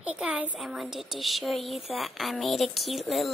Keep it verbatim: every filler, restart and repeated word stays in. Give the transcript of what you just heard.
Hey guys, I wanted to show you that I made a cute little